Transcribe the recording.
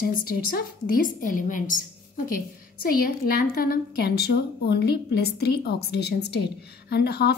States of these elements. Okay, so here lanthanum can show only +3 oxidation state and half